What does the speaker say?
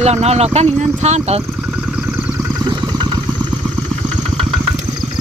Là nó là cái này nó than tới.